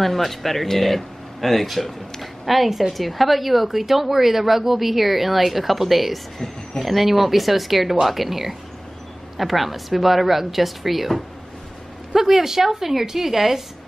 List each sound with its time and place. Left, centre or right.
0.0 s a woman's voice: centre